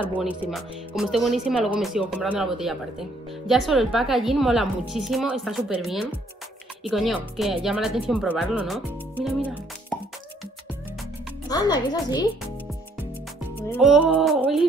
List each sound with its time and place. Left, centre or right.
0.0 s speech: centre
11.4 s a woman's voice: centre
13.6 s speech: centre